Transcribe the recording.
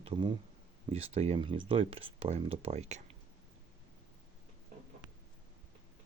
Тому дістаємо гніздо і приступаємо до пайки.